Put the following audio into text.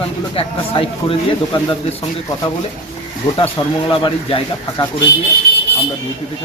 দোকানগুলোকে একটা সাইড করে দিয়ে দোকানদারদের সঙ্গে কথা বলে গোটা সর্বমঙ্গলা বাড়ির জায়গা ফাঁকা করে দিয়ে আমরা বিউটিফিকেশন।